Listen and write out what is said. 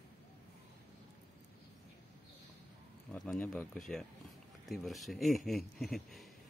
Warnanya bagus ya, putih bersih.